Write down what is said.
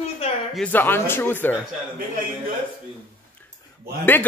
You're an untruther. Bigger, you good? Bigger.